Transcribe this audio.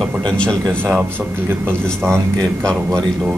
Potential कैसा है। आप सब गिलगित बल्तिस्तान के कारोबारी लोग।